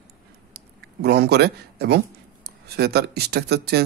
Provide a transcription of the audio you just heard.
গ্রহণ করে এবং সে তার স্ট্রাকচার চেঞ্জ।